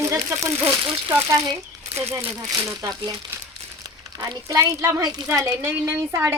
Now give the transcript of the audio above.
पण भरपूर स्टॉक आहे. ते झालं दाखवलं होतं आपल्या आणि क्लायंटला माहिती झालंय, नवीन नवीन साड्या.